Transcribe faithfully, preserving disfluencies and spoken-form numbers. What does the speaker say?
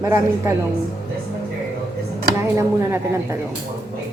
Maraming talong. Unahin na muna natin ang talong.